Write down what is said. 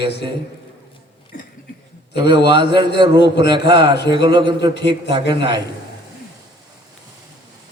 গেছে। তবে ওয়াজের যে রূপরেখা সেগুলো কিন্তু ঠিক থাকে নাই।